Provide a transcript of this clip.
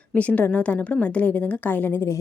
Machine run అవుతున్నప్పుడు మధ్యలో ఈ విధంగా కాయలు అనేది.